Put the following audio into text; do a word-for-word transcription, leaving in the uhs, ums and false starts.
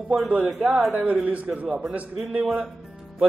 Point છે, ક્યાં આ ટાઈમે રિલીઝ કરશું, આપણને સ્ક્રીન નહીં મળે.